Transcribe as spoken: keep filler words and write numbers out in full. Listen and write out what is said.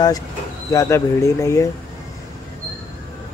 आज ज़्यादा भीड़ ही नहीं है।